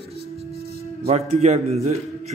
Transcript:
Vakti geldiğinizde.